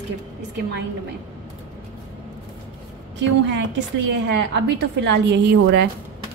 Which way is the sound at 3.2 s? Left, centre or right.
Right.